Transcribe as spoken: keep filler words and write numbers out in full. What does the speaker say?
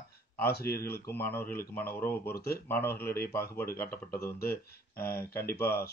ஆசிரியர்களுக்கும் மாணவர்களுக்குமான உறவை பொறுத்து மாணவர்களிடையே பாகுபாடு காட்டப்பட்டது வந்து கண்டிப்பாக.